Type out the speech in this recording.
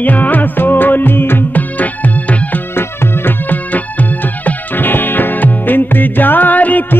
सोली। इंतजार की।